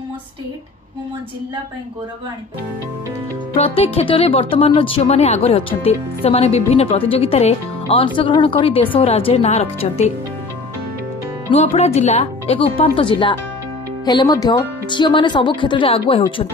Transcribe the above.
ମୋ ଷ୍ଟେଟ୍, ମୁଁ ମୋ ଜିଲ୍ଲା ପାଇଁ ଗୌରବ ଆଣିପାରିବି। ପ୍ରତ୍ୟେକ କ୍ଷେତ୍ରରେ ବର୍ତ୍ତମାନର ଝିଅମାନେ ଆଗରେ ଅଛନ୍ତି। ସେମାନେ ବିଭିନ୍ନ ପ୍ରତିଯୋଗିତାରେ ଅଂଶଗ୍ରହଣ କରି ଦେଶ ଓ ରାଜ୍ୟରେ ନାଁ ରଖିଛନ୍ତି। ନୂଆପଡ଼ା ଜିଲ୍ଲା ଏକ ଉପାନ୍ତ ଜିଲ୍ଲା ହେଲେ ମଧ୍ୟ ଝିଅମାନେ ସବୁ କ୍ଷେତ୍ରରେ ଆଗୁଆ ହେଉଛନ୍ତି।